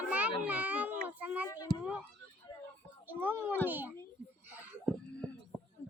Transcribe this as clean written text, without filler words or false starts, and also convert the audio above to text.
আমার নাম মোসাম্মদ ইমু মুনির।